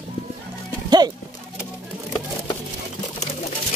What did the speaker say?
Hey!